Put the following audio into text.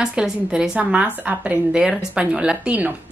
Que les interesa más aprender español latino.